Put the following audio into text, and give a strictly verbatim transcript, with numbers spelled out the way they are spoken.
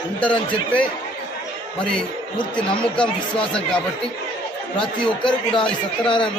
ఉంటారని చెప్పే మరి పూర్తి నమ్మకం, విశ్వాసం. కాబట్టి ప్రతి ఒక్కరు కూడా ఈ సత్యనారాయణ.